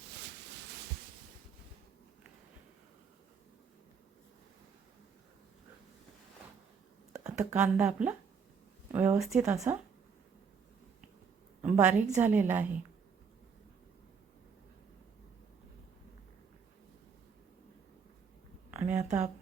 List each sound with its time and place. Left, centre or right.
7.3 s a woman's voice: centre
11.6 s a woman's voice: centre
18.7 s a sound: centre